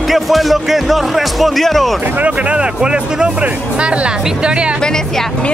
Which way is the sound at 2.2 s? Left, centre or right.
Right.